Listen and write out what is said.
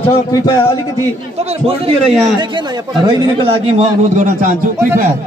कृपया अलिकति छोडिदिएर यहाँ रहिदिनुको लागि म अनुरोध गर्न चाहन्छु, कृपया।